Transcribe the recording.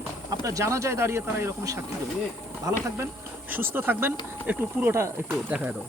আপনার জানাজায় দাঁড়িয়ে তারা এরকম সাক্ষী দেবে। ভালো থাকবেন, সুস্থ থাকবেন। একটু পুরোটা একটু দেখায় দাও।